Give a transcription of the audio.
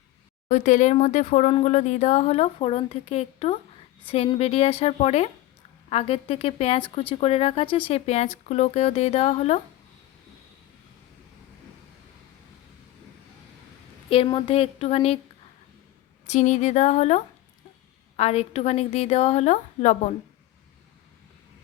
ওই তেলের মধ্যে ফোড়নগুলো দিয়ে দেওয়া হলো। ফোড়ন থেকে একটু সেন্ট বেরিয়ে আসার পরে আগের থেকে পেঁয়াজ কুচি করে রাখা আছে, সেই পেঁয়াজগুলোকেও দিয়ে দেওয়া হলো। এর মধ্যে একটুখানি চিনি দিয়ে দেওয়া হলো আর একটুখানি দিয়ে দেওয়া হলো লবণ।